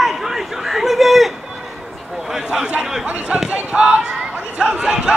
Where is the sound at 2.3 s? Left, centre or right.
Centre.